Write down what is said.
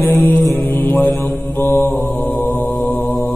عليهم ولا الضالين.